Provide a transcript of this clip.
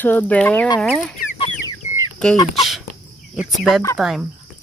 To their cage. It's bedtime.